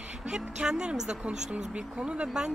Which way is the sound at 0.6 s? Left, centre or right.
Right.